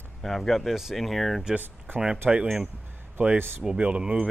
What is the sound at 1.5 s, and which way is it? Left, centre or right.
Speech, right.